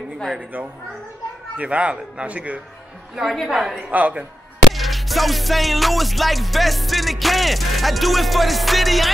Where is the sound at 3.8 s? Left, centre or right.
Right.